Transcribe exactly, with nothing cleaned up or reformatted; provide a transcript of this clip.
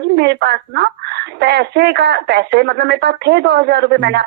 मेरे पास ना पैसे का पैसे मतलब मेरे पास थे दो हजार रुपए, मैंने।